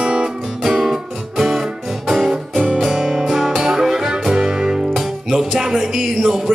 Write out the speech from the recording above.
No time to eat, no bread.